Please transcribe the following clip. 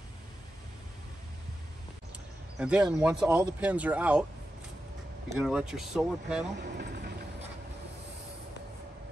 And then once all the pins are out, you're going to let your solar panel.